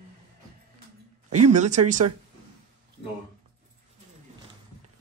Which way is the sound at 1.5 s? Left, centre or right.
Centre.